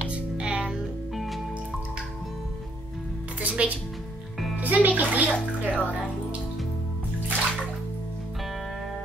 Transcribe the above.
En het is een beetje die kleur oranje.